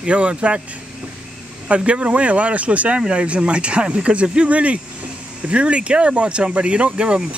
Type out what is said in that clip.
You know, in fact, I've given away a lot of Swiss Army knives in my time, because if you really care about somebody, you don't give them